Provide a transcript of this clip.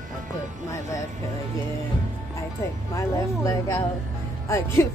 I put my left leg in. I take my left leg out. I give.